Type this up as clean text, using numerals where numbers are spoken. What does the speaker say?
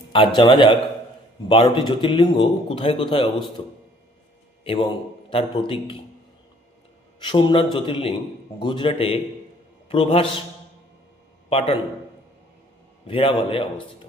আজ জানা যাক 12টি জ্যোতির্লিঙ্গ কোথায় কোথায় অবস্থিত এবং তার প্রতীক কী। সোমনাথ জ্যোতির্লিঙ্গ গুজরাটে প্রভাস পাটন ভেরাবলে অবস্থিত।